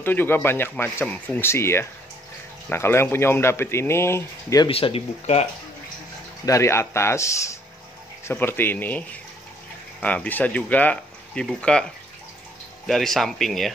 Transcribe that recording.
Itu juga banyak macam fungsi ya. Nah, kalau yang punya Om David ini, dia bisa dibuka dari atas seperti ini. Nah, bisa juga dibuka dari samping ya.